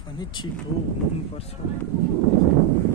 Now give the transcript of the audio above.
भने ठिक हो, हुनुपर्छ।